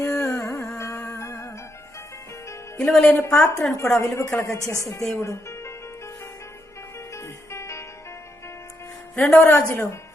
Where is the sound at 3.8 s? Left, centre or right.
Left.